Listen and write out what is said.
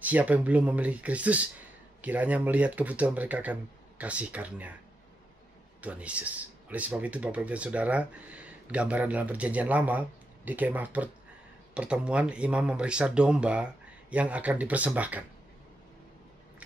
Siapa yang belum memiliki Kristus, kiranya melihat kebutuhan mereka akan kasih karunia Tuhan Yesus. Oleh sebab itu Bapak Ibu dan Saudara, gambaran dalam Perjanjian Lama, di kemah pertemuan imam memeriksa domba yang akan dipersembahkan.